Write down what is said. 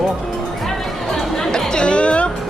อะจืบ